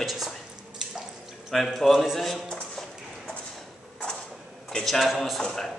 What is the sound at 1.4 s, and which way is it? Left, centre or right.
Speech, centre.